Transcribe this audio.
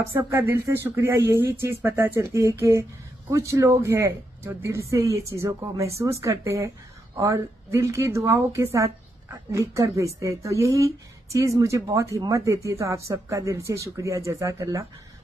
आप सबका दिल से शुक्रिया। यही चीज पता चलती है कि कुछ लोग हैं जो दिल से ये चीजों को महसूस करते हैं और दिल की दुआओं के साथ लिख कर भेजते हैं, तो यही चीज मुझे बहुत हिम्मत देती है। तो आप सबका दिल से शुक्रिया, जज़ाकल्लाह।